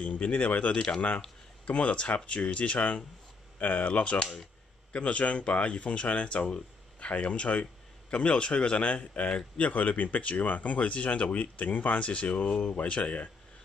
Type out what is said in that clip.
前邊呢啲位都有啲緊啦，咁我就插住支槍，lock 咗佢，咁就將把熱風槍呢就係咁吹。咁一路吹嗰陣呢，因為佢裏邊逼住啊嘛，咁佢支槍就會頂翻少少位出嚟嘅。